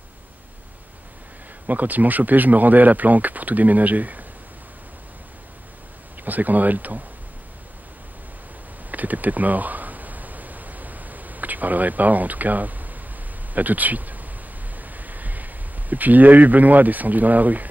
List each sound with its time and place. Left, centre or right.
1.7 s speech: right
6.2 s speech: right
8.9 s a sound: right
13.5 s speech: right